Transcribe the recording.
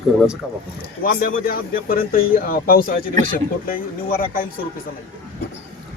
करण्याचं काम आपण करतो. वांब्यामध्ये अद्यापर्यंतही पावसाळ्याचे दिवस आहेत, कुठलाही निवारा कायमस्वरूपीचा नाही.